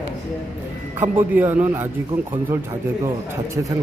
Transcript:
캄보디아는 아직은 건설 자재도 자체.